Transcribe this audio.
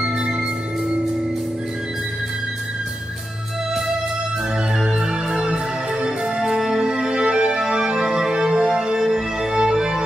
(no speech)